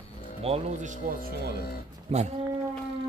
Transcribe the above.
Molni o'zi ishqiboz tushunib oladi. Mana.